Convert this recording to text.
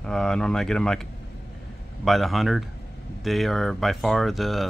Normally I get them like by the 100. They are by far the